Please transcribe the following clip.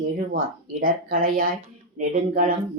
எழுவார் இடர்களையாய் Nedungalam.